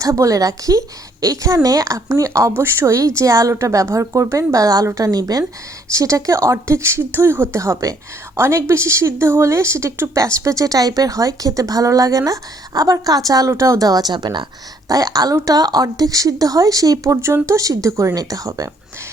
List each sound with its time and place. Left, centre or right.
0.0 s speech: right
14.8 s speech: right